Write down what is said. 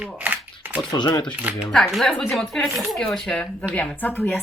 Otworzymy, to się dowiemy. Tak, zaraz będziemy otwierać i wszystkiego się dowiemy. Co tu jest?